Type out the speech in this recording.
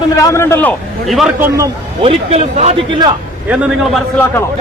രാമനുണ്ടല്ലോ, ഇവർക്കൊന്നും ഒരിക്കലും സാധിക്കില്ല എന്ന് നിങ്ങൾ മനസ്സിലാക്കണം.